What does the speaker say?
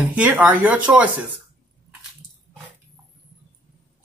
And here are your choices.